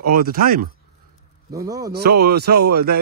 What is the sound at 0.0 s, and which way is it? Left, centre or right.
Speech, right.